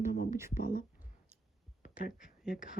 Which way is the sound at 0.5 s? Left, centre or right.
Left.